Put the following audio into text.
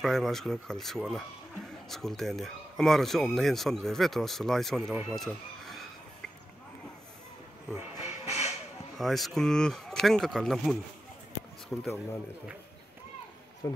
Primary school a kal chhuahna school te ania. Amaherawhchu chu awmna hi an sawn ve ve tawh a, sawlai sawn ilo a hma chuan high school thleng ka kalna hmun school te awmna a nih chu.